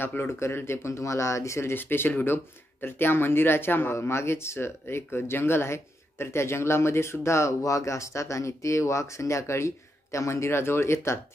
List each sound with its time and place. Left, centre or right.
0.0 s speech: left
1.8 s speech: left